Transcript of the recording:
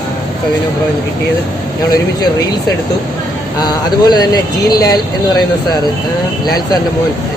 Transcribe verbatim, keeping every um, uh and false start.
Tovino bro കിട്ടിയത്. ഞങ്ങൾ ഒരുമിച്ച് റീൽസ് എടുത്തു. ആ, അതുപോലെ തന്നെ ജീൻ ലാൽ എന്ന് പറയുന്ന സാറ്, ആ, ലാൽ സാറിന്റെ മോൻ.